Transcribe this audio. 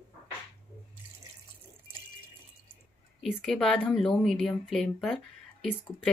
इसके बाद हम लो मीडियम फ्लेम पर इस